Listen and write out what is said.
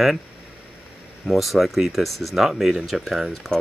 Most likely this is not made in Japan. It's probably